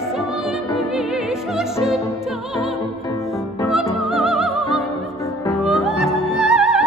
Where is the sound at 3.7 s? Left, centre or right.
Centre.